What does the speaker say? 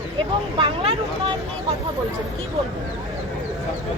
এবং বাংলার উন্নয়ন নিয়ে কথা বলছেন, কি বলবেন?